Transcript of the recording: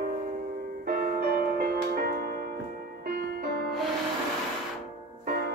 (no speech)